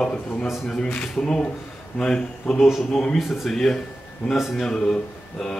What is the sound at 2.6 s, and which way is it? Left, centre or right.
Speech, centre.